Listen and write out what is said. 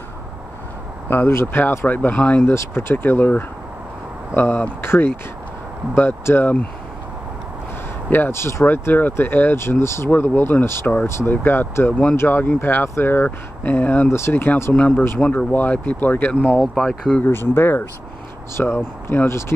There's a path right behind this particular creek, but yeah, it's just right there at the edge, and this is where the wilderness starts. And they've got one jogging path there, and the city council members wonder why people are getting mauled by cougars and bears. So, you know, just keep